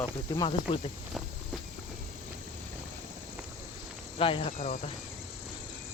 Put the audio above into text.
बापरे, ते मागच पळतंय. काय ह्याला करावं आता?